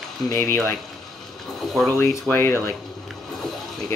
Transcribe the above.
Maybe like portal each way to like make